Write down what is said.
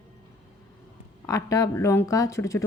8টা লঙ্কা ছোটো ছোটো।